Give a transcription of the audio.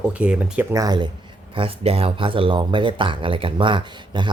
โอเค มันเทียบง่ายเลย pass down pass along ไม่ได้ต่างอะไรกันมากนะครับ